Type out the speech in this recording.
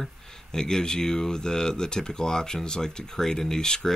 It gives you the typical options like to create a new script.